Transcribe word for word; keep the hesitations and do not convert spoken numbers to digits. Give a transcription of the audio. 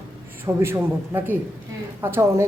সবই সম্ভব নাকি? হ্যাঁ। আচ্ছা, অনেক।